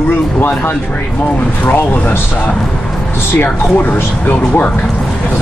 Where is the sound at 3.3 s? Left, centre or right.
Left.